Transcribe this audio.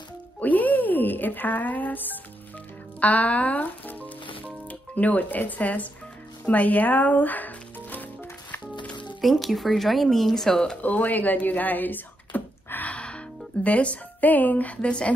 Oh, yay! It has a note. It says, Mayel, thank you for joining. So, oh my god, you guys. This thing, this